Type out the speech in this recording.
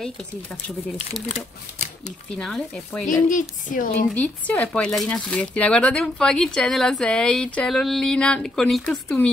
Così vi faccio vedere subito il finale e poi l'indizio. L'indizio e poi Larina si divertirà. Guardate un po' chi c'è nella 6, c'è Lollina con il costumino.